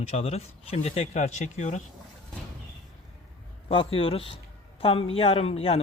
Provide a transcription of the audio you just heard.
Alırız. Şimdi tekrar çekiyoruz. Bakıyoruz. Tam yarım, yani.